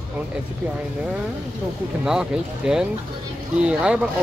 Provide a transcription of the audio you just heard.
Und es gibt hier eine so gute Nachricht, denn die Ray-Ban.